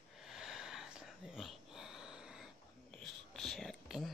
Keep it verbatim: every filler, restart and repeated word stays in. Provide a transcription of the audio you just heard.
Let me just check.